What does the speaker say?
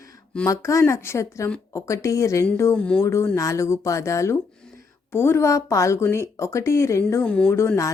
మఖా నక్షత్రం 1, 2, 3, 4 పాదాలు, పూర్వ పాల్గుని 1, 2, 3, 4.